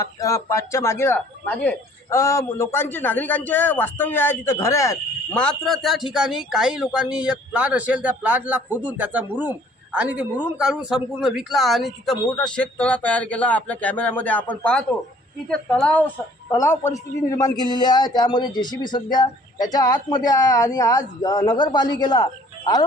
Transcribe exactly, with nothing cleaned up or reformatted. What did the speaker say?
अ, पाचच्या मागे मागे अ, लोकांचे, नागरिकांचे वास्तव्य आहे, तिथं घरं आहेत. मात्र त्या ठिकाणी काही लोकांनी एक प्लाट असेल, त्या प्लाटला खोदून त्याचा मुरूम आणि ते मुरूम काढून संपूर्ण विकला आणि तिथं मोठा शेततळा तयार केला. आपल्या कॅमेऱ्यामध्ये आपण पाहतो की ते तलाव तलाव परिस्थिती निर्माण केलेली आहे. त्यामध्ये जे सी बी सध्या त्याच्या आतमध्ये आहे आणि आज अ, नगरपालिकेला आरोप.